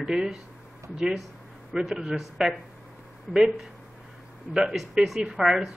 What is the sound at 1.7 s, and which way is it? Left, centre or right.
Speech, centre.